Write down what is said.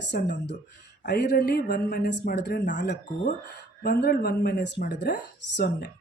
11. ಐದರಲ್ಲಿ 1 ಮೈನಸ್ ಮಾಡಿದ್ರೆ 4, ಒಂದರಲ್ಲಿ 1 ಮೈನಸ್ ಮಾಡಿದ್ರೆ 0.